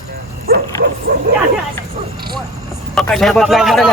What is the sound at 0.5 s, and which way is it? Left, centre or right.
Dog, right.